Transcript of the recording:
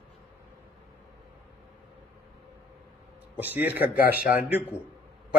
Wasiirka gaashaandhigu.